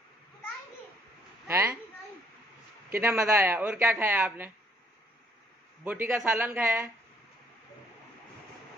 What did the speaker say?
हैं? कितना मज़ा आया। और क्या खाया आपने? बोटी का सालन खाया है?